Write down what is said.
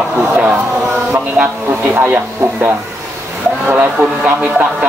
Puja, mengingat budi ayah bunda. Walaupun kami tak